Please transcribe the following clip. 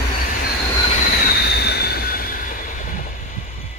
(no speech)